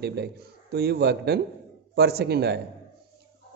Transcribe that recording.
तो ये work done पर सेकंड आया।